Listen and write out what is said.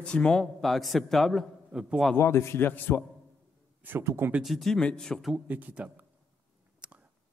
Effectivement pas acceptable pour avoir des filières qui soient surtout compétitives, mais surtout équitables.